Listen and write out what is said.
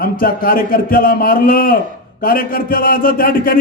आमच्या कार्यकर्त्याला मारलं, कार्यकर्त्याला जर त्या ठिकाणी.